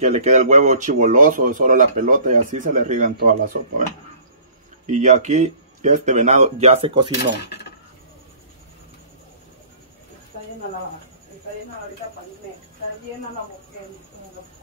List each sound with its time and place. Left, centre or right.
0.0 s speech: right
4.8 s speech: right